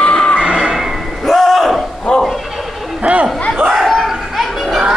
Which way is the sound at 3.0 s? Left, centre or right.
Right.